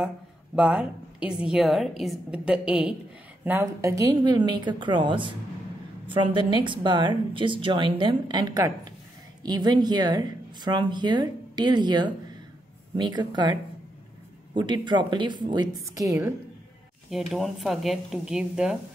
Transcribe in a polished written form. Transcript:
Bar is here is with the 8. Now again we'll make a cross from the next bar, just join them and cut. Even here, from here till here, make a cut, put it properly with scale. Here, don't forget to give the